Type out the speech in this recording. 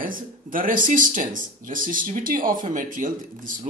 The resistance, resistivity of a material, this